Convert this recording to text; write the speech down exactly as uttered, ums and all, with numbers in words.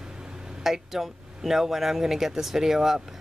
I don't know when I'm gonna get this video up.